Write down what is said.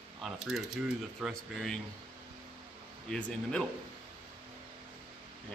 On a 302, the thrust bearing is in the middle.